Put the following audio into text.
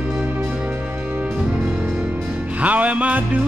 How am I